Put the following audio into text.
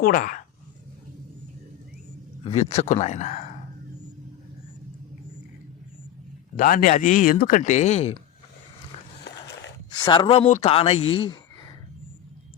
కూడా విచ్చకు నాయన దాన్ని. అది ఎందుకంటే సర్వము తానయ్యి.